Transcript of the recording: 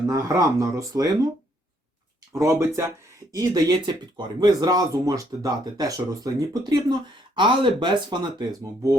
На грам на рослину робиться і дається під корінь. Ви зразу можете дати те, що рослині потрібно, але без фанатизму. Бо